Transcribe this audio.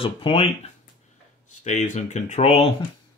A point, stays in control.